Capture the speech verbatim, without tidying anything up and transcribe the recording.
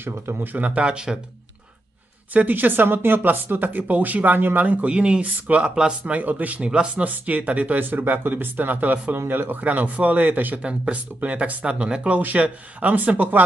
O tom můžu natáčet. Co se týče samotného plastu, tak i používání je malinko jiný. Sklo a plast mají odlišné vlastnosti. Tady to je zhruba jako kdybyste na telefonu měli ochrannou folii, takže ten prst úplně tak snadno neklouže. Ale musím pochválit